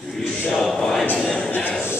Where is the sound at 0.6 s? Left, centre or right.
Centre.